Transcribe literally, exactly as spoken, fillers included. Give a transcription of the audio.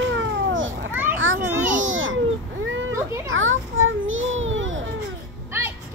Off of me. Off of me.